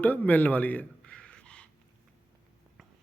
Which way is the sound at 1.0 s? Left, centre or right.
Centre.